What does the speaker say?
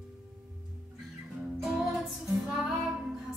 Ohne zu fragen.